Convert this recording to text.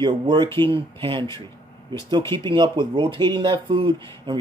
Your working pantry. You're still keeping up with rotating that food and